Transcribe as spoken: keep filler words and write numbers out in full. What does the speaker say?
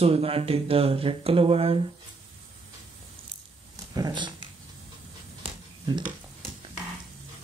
So we're gonna take the red color wire.